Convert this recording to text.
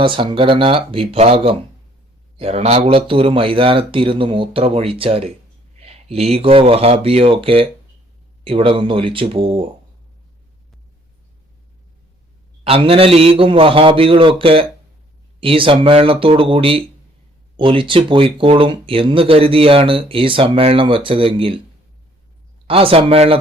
സംഘടനാ വിഭാഗം എറണാകുളത്ത് ഒരു മൈതാനത്തിരുന്ന് മൂത്രമൊഴിച്ചാൽ ലീഗോ വഹാബിയോ ഒക്കെ ഇവിടെ നിന്ന് ഒലിച്ചു പോവോ? അങ്ങനെ ലീഗും വഹാബികളും ഒക്കെ ഈ സമ്മേളനത്തോടു കൂടി ഒലിച്ചു പോയിക്കോളും എന്ന് കരുതിയാണ് ഈ സമ്മേളനം വച്ചതെങ്കിൽ ആ സമ്മേളന.